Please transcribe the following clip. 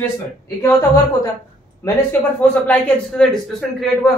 Displacement, ये क्या होता है, वर्क होता है। मैंने इसके ऊपर फोर्स अप्लाई किया जिसके वजह डिस्प्लेसमेंट क्रिएट हुआ।